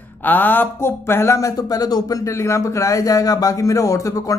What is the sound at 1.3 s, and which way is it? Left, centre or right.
Speech, left.